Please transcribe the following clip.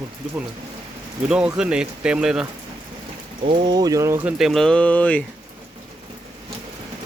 อยู่พุ่น อยู่โน่นก็ขึ้นอีกเต็มเลยนะ โอ้อยู่โน่นก็ขึ้นเต็มเลย